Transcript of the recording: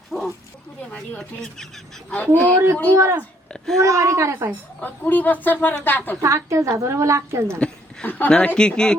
কুড়ে মারি ওঠে। কুয়ারে মারি কারে কয়? ওই 20 বছর পরে দাঁত ওঠে। আক্কেল দাঁত, ওরা বলে আক্কেল দাঁত। না না, কি কি?